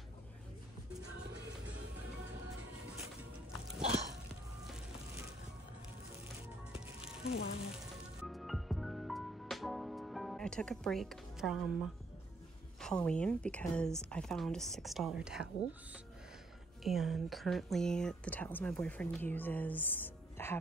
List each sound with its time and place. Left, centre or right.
6.7 s music: centre
7.2 s frying: centre
8.2 s music: centre
12.8 s speech: centre
16.8 s speech: centre